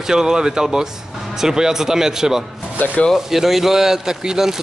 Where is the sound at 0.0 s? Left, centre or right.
Right.